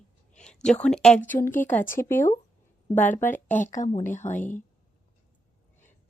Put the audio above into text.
যখন একজনকে কাছে পেয়েও বারবার একা মনে হয়।